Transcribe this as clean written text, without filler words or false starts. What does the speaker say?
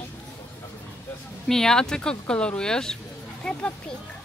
Mija, a ty kogo kolorujesz? Peppa Pig.